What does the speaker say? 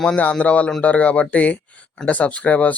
మంది ఆంధ్ర వాళ్ళు ఉంటారు కాబట్టి, అంటే సబ్స్క్రైబర్స్.